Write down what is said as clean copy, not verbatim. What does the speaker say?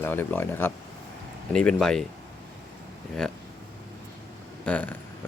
แล้วเรียบร้อยนะครับ อันนี้เป็นใบ นะฮะ